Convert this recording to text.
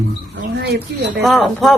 เอาให้ FC อยากได้ พ่อ ตาม พ่อ